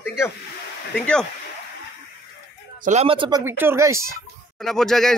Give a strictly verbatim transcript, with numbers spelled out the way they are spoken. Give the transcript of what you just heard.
Thank you. Thank you. Salamat sa pagpicture, guys. Na po dyan, guys.